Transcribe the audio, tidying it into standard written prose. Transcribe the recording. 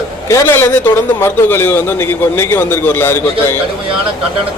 கேரளால இருந்து தொடர்ந்து மருத்துவ கழிவு வந்து இன்னைக்கு வந்திருக்கு ஒரு லாரி கொட்டுறாங்க. கடுமையான கண்டன.